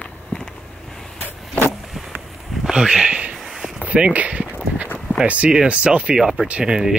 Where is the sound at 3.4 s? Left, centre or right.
Centre.